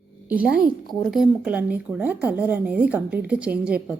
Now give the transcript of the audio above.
ఇలా ఈ కూరగాయ ముక్కలన్నీ కూడా కలర్ అనేది కంప్లీట్గా చేంజ్ అయిపోతాయి.